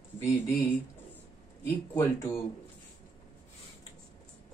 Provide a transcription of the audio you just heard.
BD equal to